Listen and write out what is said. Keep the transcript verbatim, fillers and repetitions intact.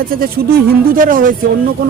যে শুধু হিন্দুদের হয়েছে, অন্য কোনো।